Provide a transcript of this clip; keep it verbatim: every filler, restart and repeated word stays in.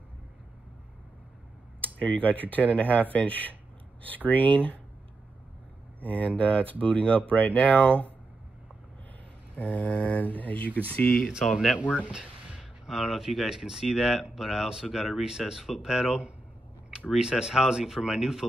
Here you got your ten and a half inch screen, and uh, it's booting up right now. And as you can see, it's all networked. I don't know if you guys can see that, but I also got a recessed foot pedal, recessed housing for my new foot.